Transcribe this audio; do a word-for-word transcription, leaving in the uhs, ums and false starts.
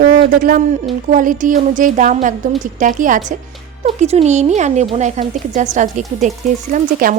তো দেখলাম কোয়ালিটি অনুযায়ী দাম একদম ঠিকঠাকই আছে, তো কিছু নিইনি আর নেবো না এখান থেকে। জাস্ট আজকে একটু দেখতে এসেছিলাম যে কেমন।